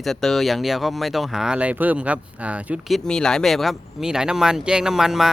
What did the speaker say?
สเตอร์อย่างเดียวครับไม่ต้องหาอะไรเพิ่มครับชุด kit มีหลายแบบครับมีหลายน้ำมันแจ้งน้ำมันมา